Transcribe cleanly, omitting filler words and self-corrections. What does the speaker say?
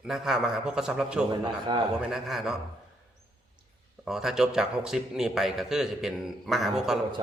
นาคามหาโภคทรัพย์รับโชค บ่แม่นนาคา ครับอ๋อบ่แม่นนาคาเนาะอ๋อถ้าจบจาก60นี่ไปก็คือจะเป็นมหาโภค